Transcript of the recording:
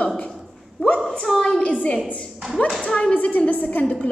What time is it? What time is it in the second clock?